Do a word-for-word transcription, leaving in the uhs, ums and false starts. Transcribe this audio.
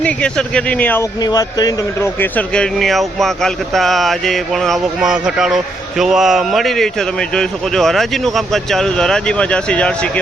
ની કેસર કેરીની આવકની વાત કરીએ તો મિત્રો, કેસર કેરીની આવકમાં કાલ કરતાં આજે પણ આવકમાં ઘટાડો જોવા મળી રહ્યો છે. તમે જોઈ શકો છો, હરાજીનું કામકાજ ચાલુ છે. હરાજીમાં જાસી જાળસી.